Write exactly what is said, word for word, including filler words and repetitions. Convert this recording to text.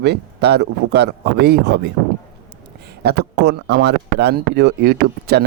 তার উপকার হবেই হবে। এতক্ষণ আমার প্রাণপ্রিয় ইউটিউব চ্যানেল।